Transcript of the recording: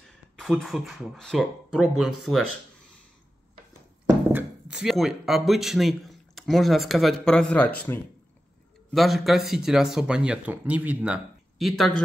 Тьфу-тьфу-тьфу. Все, пробуем флеш. Цвет такой обычный, можно сказать, прозрачный. Даже красителя особо нету, не видно. И также